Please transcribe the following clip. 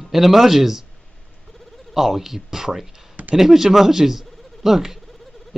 It emerges. Oh, you prick. An image emerges. Look.